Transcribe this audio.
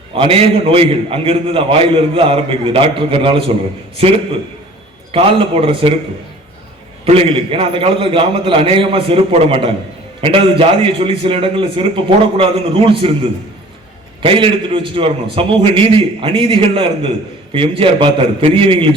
அநேக நோய்கள் அங்கிருந்து தான், வாயிலிருந்து தான் ஆரம்பிக்குது. டாக்டருங்கிறனால சொல்றேன். செருப்பு, காலில் போடுற செருப்பு பிள்ளைங்களுக்கு. ஏன்னா அந்த காலத்துல கிராமத்துல அநேகமா செருப்பு போட மாட்டாங்க. ரெண்டாவது ஜாதியை சொல்லி சில இடங்கள்ல செருப்பு போடக்கூடாதுன்னு ரூல்ஸ் இருந்தது. கையில் எடுத்துட்டு வச்சுட்டு வரணும். சமூக நீதி அநீதிகள்லாம் இருந்தது. இப்ப எம்ஜிஆர் பார்த்தாரு, பெரியவங்களுக்கு.